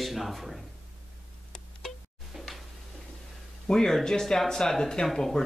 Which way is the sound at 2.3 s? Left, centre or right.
Centre.